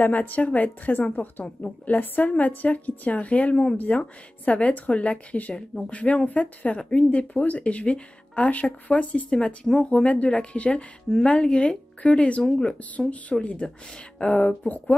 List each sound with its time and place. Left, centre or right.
0.0 s a woman's voice: left